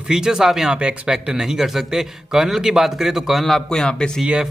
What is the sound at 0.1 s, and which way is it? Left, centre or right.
Speech, centre.